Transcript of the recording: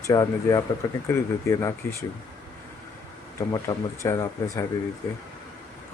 અને જે આપણે કટિંગ કર્યું હતું તે નાખીશું. ટમાટા મરચાં આપણે સારી રીતે.